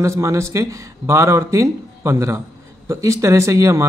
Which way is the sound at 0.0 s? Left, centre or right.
Right.